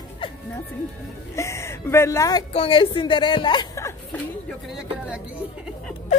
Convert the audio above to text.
No, sí. ¿Verdad? Con el Cinderella. Sí, yo creía que era de aquí.